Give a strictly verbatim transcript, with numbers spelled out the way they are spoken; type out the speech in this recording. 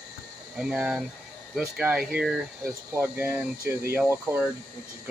And then this guy here is plugged into the yellow cord, which is